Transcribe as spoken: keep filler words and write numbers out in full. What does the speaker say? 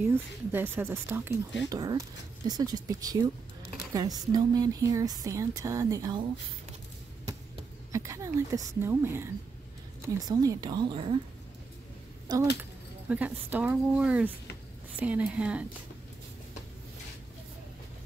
Use this as a stocking holder. This would just be cute. Got a snowman here, Santa and the elf. I kinda like the snowman. I mean, it's only a dollar. Oh look, we got Star Wars Santa hat.